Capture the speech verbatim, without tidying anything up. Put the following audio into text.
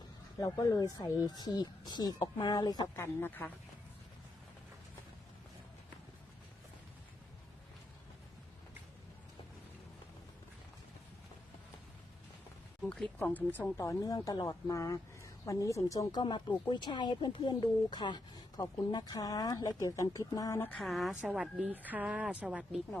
เราก็เลยใส่ฉีกฉีกออกมาเลยค่ะกันนะคะ คลิปของสมทรงต่อเนื่องตลอดมา วันนี้สมทรงก็มาปลูกกุ้ยช่ายให้เพื่อนๆดูค่ะ ขอบคุณนะคะ แล้วเจอกันคลิปหน้านะคะ สวัสดีค่ะ สวัสดีหน่อ